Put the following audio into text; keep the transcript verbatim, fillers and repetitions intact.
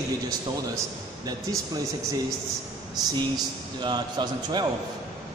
He just told us that this place exists since uh, twenty twelve.